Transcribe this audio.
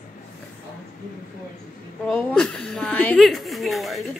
Oh my lord.